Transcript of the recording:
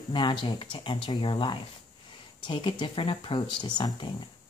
Magic to enter your life. Take a different approach to something.